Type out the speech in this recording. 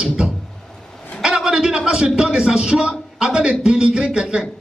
Ce temps. Un enfant de Dieu n'a pas ce temps de s'asseoir, en train de dénigrer quelqu'un.